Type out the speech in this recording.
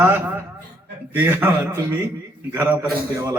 देहा तुम्ही घरापर्यंत यावं.